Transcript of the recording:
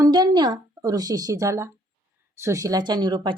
कौंडण्य ऋषीशी झाला. सुशीलाच्या निरोपाची.